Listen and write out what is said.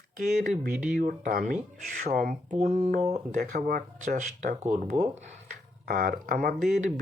আজকের ভিডিওটা আমি সম্পূর্ণ দেখাবার চেষ্টা করব। আর আমাদের।